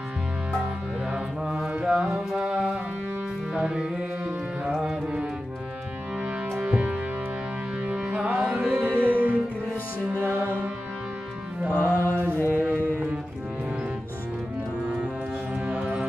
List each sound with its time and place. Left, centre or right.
1.1 s mantra: centre
1.9 s music: centre
2.4 s music: right
6.6 s music: right
11.7 s mantra: left
12.4 s music: right
15.6 s music: right